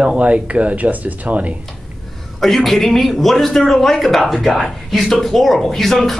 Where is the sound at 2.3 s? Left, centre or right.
Centre.